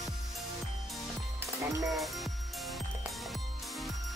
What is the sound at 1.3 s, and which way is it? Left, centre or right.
Music, centre.